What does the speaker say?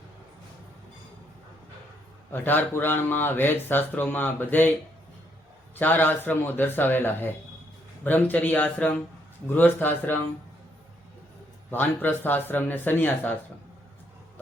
18 પુરાણમાં, વેદ શાસ્ત્રોમાં બધે ચાર આશ્રમો દર્શાવેલા છે: બ્રહ્મચર્ય આશ્રમ, ગૃહસ્થ આશ્રમ, વાનપ્રસ્થ આશ્રમ ને સંન્યાસ આશ્રમ.